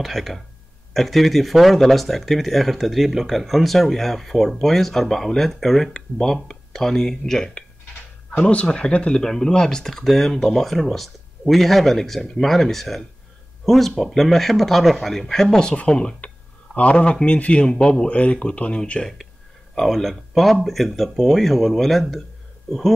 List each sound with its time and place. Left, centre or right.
0.0 s speech: centre
8.3 s speech: left; by 15.7 s centre
15.7 s speech: left
19.8 s speech: centre